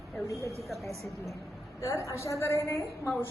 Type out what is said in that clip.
एवढी त्याची कपॅसिटी आहे. तर अशा तऱ्हेने मावशी.